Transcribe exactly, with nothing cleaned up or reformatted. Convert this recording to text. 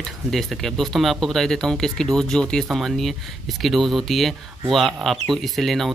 दे सके। अब दोस्तों मैं आपको बता देता हूँ कि इसकी डोज जो होती है सामान्य इसकी डोज होती है वो आ, आपको इसे लेना होता।